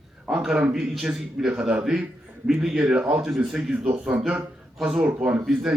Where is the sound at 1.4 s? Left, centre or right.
Centre.